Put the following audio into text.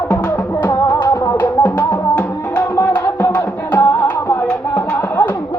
ఇందిరమ్మ రాజ్యం వచ్చెనా మాయన్నారా.